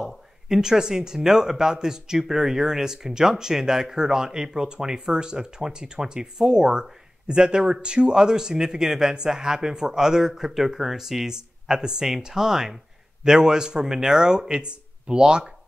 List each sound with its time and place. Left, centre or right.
0.0 s speech: centre